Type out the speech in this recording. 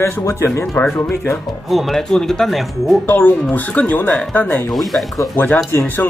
该是我卷面团的时候没卷好。然后我们来做那个淡奶糊，倒入50克牛奶，淡奶油100克，我家仅剩。